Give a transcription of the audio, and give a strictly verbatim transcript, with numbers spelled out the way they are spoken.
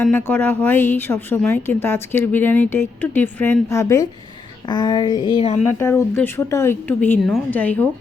রান্না করা হয়ই সবসময়, কিন্তু আজকের বিরিয়ানিটা একটু ডিফারেন্টভাবে, আর এই রান্নাটার উদ্দেশ্যটাও একটু ভিন্ন। যাই হোক।